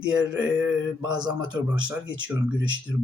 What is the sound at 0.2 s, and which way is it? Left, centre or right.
A man's voice, centre.